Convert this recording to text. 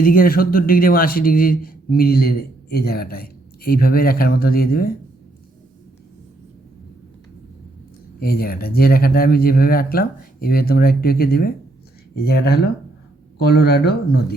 এদিকে 70 ডিগ্রি এবং 80 ডিগ্রির মিডিলের এই জায়গাটায় এইভাবে রেখার মতো দিয়ে দেবে। এই জায়গাটা যে রেখাটা আমি যেভাবে আঁকলাম এইভাবে তোমরা একটু এঁকে দিবে। এই জায়গাটা হলো কলোরাডো নদী।